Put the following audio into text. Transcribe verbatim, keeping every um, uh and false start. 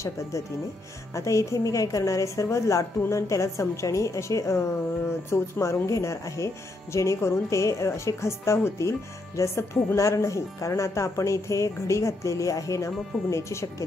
अशा पद्धतीने. आता इथे मी काय करणार आहे, सर्व लाटून आणि त्याला चमच्याने असे चोच मारून घेणार आहे, जेणेकरून ते असे खस्ता होतील, जास्त फुगणार नाही. कारण आता आपण इथे घडी घातलेली आहे ना, मग फुगण्याची शक्यता.